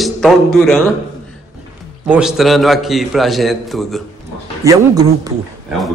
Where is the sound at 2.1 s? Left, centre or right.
Centre.